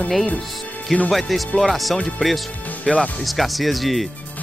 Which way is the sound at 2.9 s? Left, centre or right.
Left.